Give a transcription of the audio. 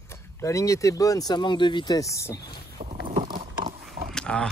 La ligne était bonne, ça manque de vitesse. Ah.